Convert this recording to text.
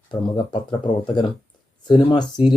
പ്രമുഖ പത്രപ്രവർത്തകനും cinema serial.